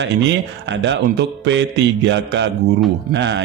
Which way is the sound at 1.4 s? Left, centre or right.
Right.